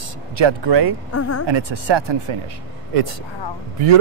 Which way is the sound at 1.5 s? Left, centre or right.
Right.